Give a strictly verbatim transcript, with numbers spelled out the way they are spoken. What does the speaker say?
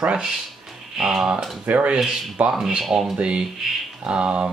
Press uh, various buttons on the um,